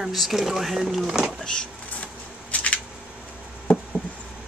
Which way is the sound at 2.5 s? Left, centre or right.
Left.